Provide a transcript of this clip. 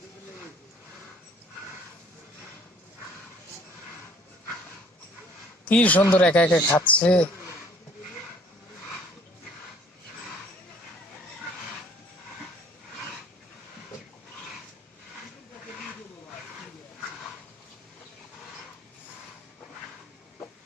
কি সুন্দর একা একা খাচ্ছে।